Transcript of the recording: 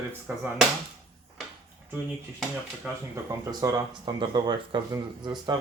Wskazania. Czujnik ciśnienia, przekaźnik do kompresora, standardowo jak w każdym zestawie.